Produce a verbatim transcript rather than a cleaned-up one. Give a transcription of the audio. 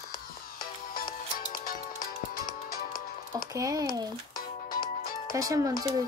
오케이. 다시 한번 찍을.